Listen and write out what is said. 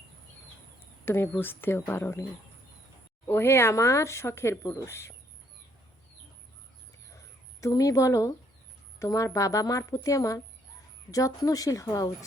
তুমি বুঝতেও পারোনি। ওহে আমার শখের পুরুষ, তুমি বলো তোমার বাবা মার প্রতি আমার যত্নশীল হওয়া উচিত।